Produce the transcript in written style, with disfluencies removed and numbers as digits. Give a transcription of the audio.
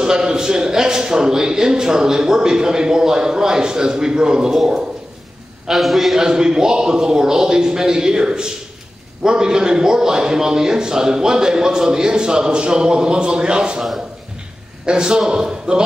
Effect of sin externally, internally, we're becoming more like Christ as we grow in the Lord. As we walk with the Lord all these many years, we're becoming more like Him on the inside. And one day, what's on the inside will show more than what's on the outside. And so, the